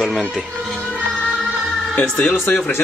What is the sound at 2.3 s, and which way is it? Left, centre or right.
Speech, left.